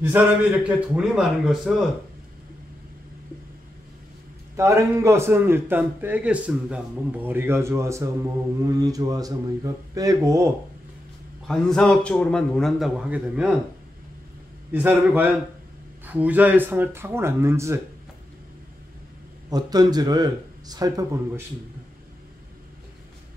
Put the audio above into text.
이 사람이 이렇게 돈이 많은 것은 다른 것은 일단 빼겠습니다. 뭐 머리가 좋아서 뭐 운이 좋아서 뭐 이거 빼고 관상학적으로만 논한다고 하게 되면 이 사람이 과연 부자의 상을 타고났는지 어떤지를 살펴보는 것입니다.